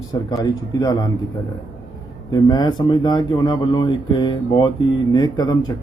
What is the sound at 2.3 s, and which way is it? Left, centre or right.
Speech, centre.